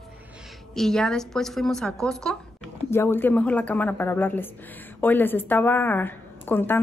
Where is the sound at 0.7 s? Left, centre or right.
Centre.